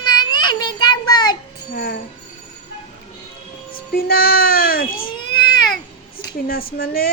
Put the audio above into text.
মানে। হ্যাঁ, spinach. Spinach মানে?